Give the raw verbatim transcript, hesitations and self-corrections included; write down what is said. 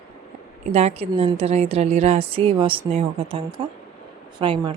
ಇದು ಹಾಕಿದ ನಂತರ ಇದರಲ್ಲಿರೋ ಹಸಿ ವಾಸನೆ ಹೋಗೋ ತನಕ ಫ್ರೈ.